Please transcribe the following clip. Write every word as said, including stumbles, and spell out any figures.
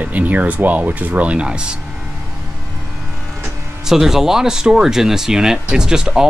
In here as well, which is really nice. So there's a lot of storage in this unit. It's just all